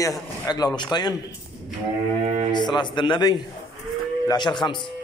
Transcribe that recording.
عجله هولشتاين، الصلاة على سيدنا النبي، العشر 5.